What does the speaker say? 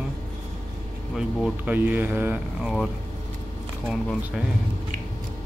भाई बोट का ये है। और कौन कौन से हैं।